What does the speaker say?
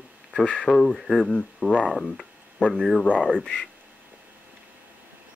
to show him round when he arrives.